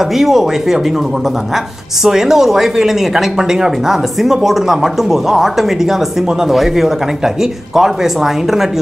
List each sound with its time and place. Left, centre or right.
0.0 s speech: centre
2.0 s speech: centre